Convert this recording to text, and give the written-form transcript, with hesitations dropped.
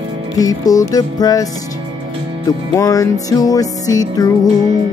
People depressed, the ones who are see-through, who